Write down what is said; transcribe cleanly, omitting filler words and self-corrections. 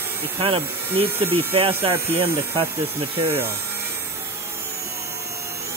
It kind of needs to be fast RPM to cut this material.